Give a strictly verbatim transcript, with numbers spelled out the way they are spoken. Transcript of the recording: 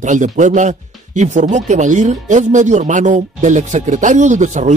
De Puebla informó que Vadhir es medio hermano del exsecretario de Desarrollo.